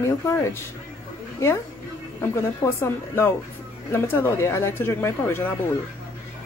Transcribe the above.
Meal porridge. Yeah? I'm gonna pour some. Now, let me tell you, I like to drink my porridge in a bowl.